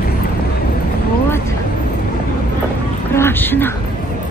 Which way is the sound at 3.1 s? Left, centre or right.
Centre.